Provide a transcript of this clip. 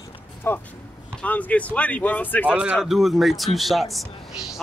Tough. Palms get sweaty, bro. All I got to do is make 2 shots.